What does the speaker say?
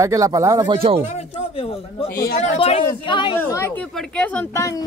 Que la palabra fue show. Ay, no, es que ¿por qué son tan